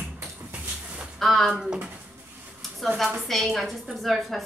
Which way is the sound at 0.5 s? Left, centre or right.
Right.